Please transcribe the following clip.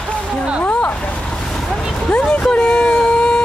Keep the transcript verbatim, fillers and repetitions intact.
やば。何これ。